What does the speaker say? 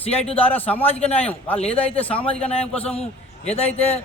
CIT ద్వారా సామాజిక న్యాయం, వాళ్ళు ఏదైతే సామాజిక న్యాయం కోసము ఏదైతే